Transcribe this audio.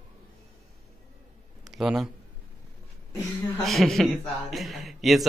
लो ना। ये।